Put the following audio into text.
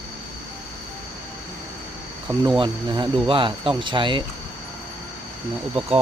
คำนวณนะฮะดูว่าต้องใช้ นะอุปกรณ์